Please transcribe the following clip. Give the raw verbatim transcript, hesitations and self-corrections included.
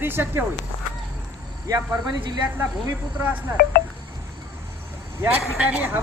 शक्य होईल. या परभणी जिल्ह्यातला भूमिपुत्र असणार या ठिकाणी.